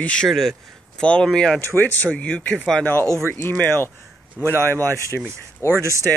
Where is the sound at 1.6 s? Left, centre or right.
Left.